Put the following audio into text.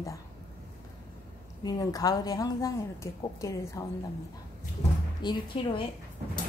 우리는 가을에 항상 이렇게 꽃게를 사온답니다. 1kg에.